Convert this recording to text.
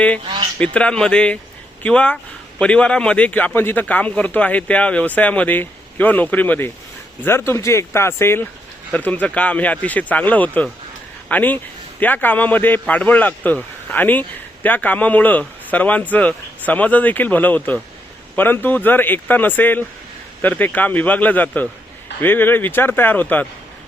मित्रांमध्ये किंवा परिवारामध्ये किंवा आपण जिथं काम करतो आहे त्या व्यवसायामध्ये किंवा नोकरीमध्ये जर तुमची एकता असेल तर तुमचं काम हे अतिशय चांगलं होतं आणि त्या कामामध्ये पाठबळ लागतं आणि त्या कामामुळं सर्वांचं समाजाचं देखील भलं होतं. परंतु जर एकता नसेल तर ते काम विभागलं जातं, वेगवेगळे विचार तयार होतात.